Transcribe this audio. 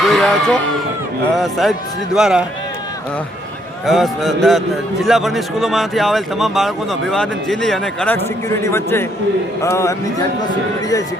જોઈ રહ્યા છો, સાહેબ શ્રી દ્વારા જિલ્લાભરની સ્કૂલોમાંથી આવેલ તમામ બાળકોનું અભિવાદન ઝીલી અને કડક સિક્યુરિટી વચ્ચે એમની Z+ security છે.